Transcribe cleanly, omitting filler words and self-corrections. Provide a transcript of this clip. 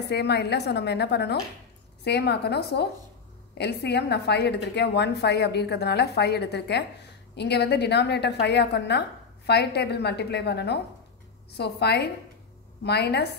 சேமாக இல்லை. ஸோ நம்ம என்ன பண்ணணும்? சேம் ஆக்கணும். ஸோ எல்சிஎம் நான் 5 எடுத்திருக்கேன். 1 5 அப்படி இருக்கிறதுனால 5 எடுத்திருக்கேன். இங்கே வந்து டினாமினேட்டர் 5 ஆக்கணும்னா 5 டேபிள் மல்டிப்ளை பண்ணணும். So 5 minus.